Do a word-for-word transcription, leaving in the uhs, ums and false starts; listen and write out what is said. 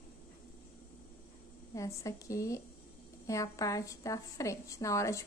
Essa aqui é a parte da frente. Na hora de